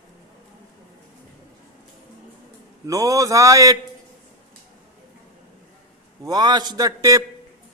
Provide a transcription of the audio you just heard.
Nose height. Wash the tip.